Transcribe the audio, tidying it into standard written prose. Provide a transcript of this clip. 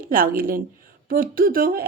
লাগিলেন। প্রত্যুত।